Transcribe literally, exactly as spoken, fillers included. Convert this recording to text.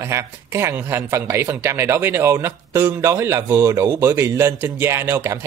Ha. Cái thành thành phần bảy phần trăm này đối với Neo nó tương đối là vừa đủ, bởi vì lên trên da Neo cảm thấy.